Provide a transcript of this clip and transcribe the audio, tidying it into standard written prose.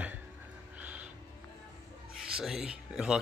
See, they're like